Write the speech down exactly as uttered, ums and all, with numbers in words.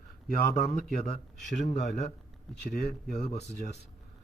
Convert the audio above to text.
Yağdanlık ya da şırıngayla içeriye yağı basacağız.